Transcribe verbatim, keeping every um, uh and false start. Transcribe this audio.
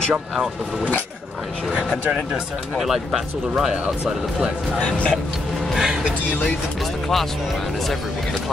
Jump out of the window of the riot shield. And turn into a surfboard. And then you like battle the riot outside of the plane. But do you leave the It's the classroom, man. It's everywhere. The